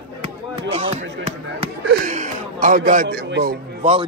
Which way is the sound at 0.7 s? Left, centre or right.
Right.